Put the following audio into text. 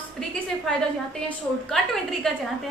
तरीके से फायदा चाहते हैं, शॉर्टकट में तरीका चाहते हैं।